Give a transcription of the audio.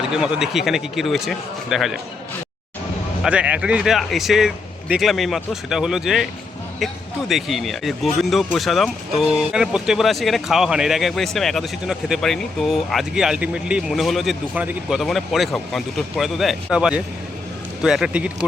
আজকের মতো দেখি এখানে কী কী রয়েছে, দেখা যাক। আচ্ছা, একটা জিনিস যেটা এসে দেখলাম এইমাত্র, সেটা হলো যে একটু দেখিয়ে নিয়ে এই গোবিন্দ প্রসাদম। তো এখানে প্রত্যেকবার আসি, এখানে খাওয়া হয় না। এর আগে একবার এসেছিলাম একাদশীর জন্য, খেতে পারিনি। তো আজকে আলটিমেটলি মনে হলো যে দুখানা টিকিট গত মনে পরে খাবো, কারণ দুটোর পরে তো দেয় বাজে। তো একটা টিকিট।